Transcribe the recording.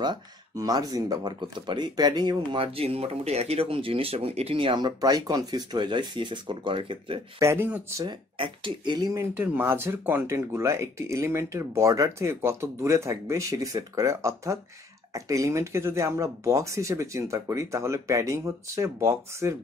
Margin ব্যবহার করতে পারি। প্যাডিং এবং মার্জিন মোটামুটি একই রকম জিনিস এবং এটি নিয়ে আমরা প্রায় কনফিউজড হয়ে যাই সিএসএস কোড করার ক্ষেত্রে। প্যাডিং হচ্ছে একটি এলিমেন্টের মাঝের কন্টেন্টগুলো একটি এলিমেন্টের বর্ডার থেকে কত দূরে থাকবে সেটি সেট করে। অর্থাৎ একটা এলিমেন্টকে যদি আমরা বক্স হিসেবে চিন্তা করি তাহলে প্যাডিং হচ্ছে বক্সের